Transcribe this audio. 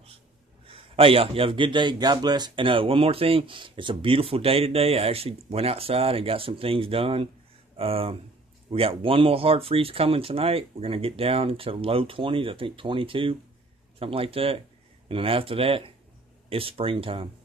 All right, y'all. You have a good day. God bless. And one more thing. It's a beautiful day today. I actually went outside and got some things done. We got one more hard freeze coming tonight. We're going to get down to the low 20s, I think 22, something like that. And then after that, it's springtime.